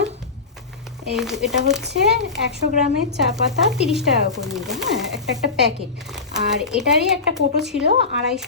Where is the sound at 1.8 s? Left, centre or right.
Right.